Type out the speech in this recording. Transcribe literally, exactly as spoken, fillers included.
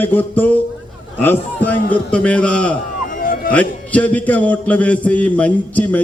గుర్తు హస్తం గుర్తు మీద అత్యధిక ఓట్లు వేసి మంచి.